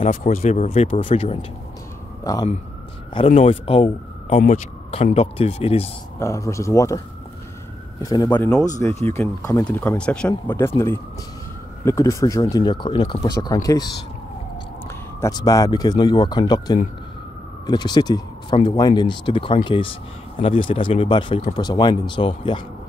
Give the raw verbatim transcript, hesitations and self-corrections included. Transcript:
And of course, vapor, vapor refrigerant. Um, I don't know if how, how much conductive it is uh, versus water. If anybody knows, they, you can comment in the comment section. But definitely liquid refrigerant in your, in your compressor crankcase, that's bad, because now you are conducting electricity from the windings to the crankcase, and obviously that's gonna be bad for your compressor winding. So yeah.